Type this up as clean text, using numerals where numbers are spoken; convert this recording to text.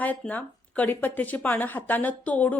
आहेत ना कढीपत्त्याची पानं हातानं तोडून.